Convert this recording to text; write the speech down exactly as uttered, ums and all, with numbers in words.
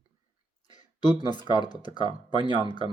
Тут у нас карта така панянка.